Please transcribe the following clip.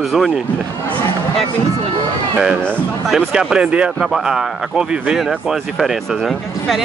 Nos une. É que nos une. É, né? Temos que aprender a conviver, né, com as diferenças, né?